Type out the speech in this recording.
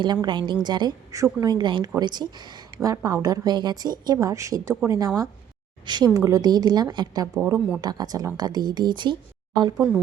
নিলাম গ্রাইন্ডিং জারে, শুকনোই গ্রাইন্ড করেছি। এবার পাউডার হয়ে গেছে। এবার সিদ্ধ করে নেওয়া শিমগুলো দিয়ে দিলাম। একটা বড় মোটা কাঁচা লঙ্কা দিয়ে দিয়েছি, অল্প নুন।